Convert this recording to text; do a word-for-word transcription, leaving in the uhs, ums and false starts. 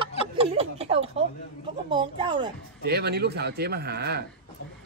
เรื่องแก้วเขาเขาก็มองเจ้าเลย เจ๊วันนี้ลูกสาวเจ๊มาหา